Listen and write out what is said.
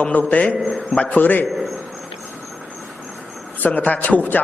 នោះទេ មិនបាច់ធ្វើទេ សឹងថាឈូសចោល។